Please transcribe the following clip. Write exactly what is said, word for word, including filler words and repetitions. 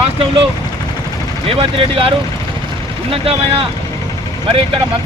రాష్ట్రంలో రేవంత్ రెడ్డి గారు ఉన్నతమైన మరి ఇక్కడ.